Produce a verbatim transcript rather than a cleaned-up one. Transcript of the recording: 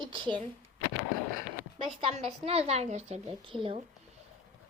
İçin beslenmesine özen gösteriyor kilo.